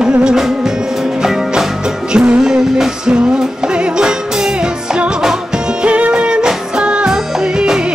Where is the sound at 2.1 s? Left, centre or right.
Right.